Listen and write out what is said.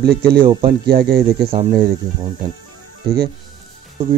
Public के लिए open किया गया है। देखिए सामने, ये देखिए फाउंटेन, ठीक है। तो।